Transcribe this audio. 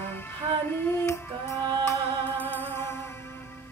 사랑하니까.